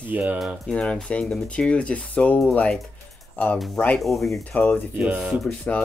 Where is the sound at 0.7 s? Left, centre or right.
Centre.